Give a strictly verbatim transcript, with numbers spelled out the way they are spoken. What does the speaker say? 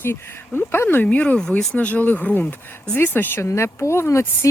Ну, певною мірою виснажили ґрунт. Звісно, що не повноцінно.